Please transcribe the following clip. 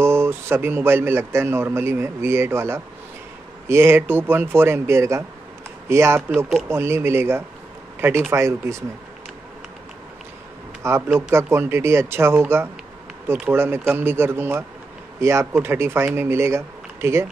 सभी मोबाइल में लगता है नॉर्मली में V8 वाला। ये है 2.4 एम्पियर का। ये आप लोग को ओनली मिलेगा 35 रुपीज़ में। आप लोग का क्वांटिटी अच्छा होगा तो थोड़ा मैं कम भी कर दूंगा। ये आपको 35 में मिलेगा, ठीक है।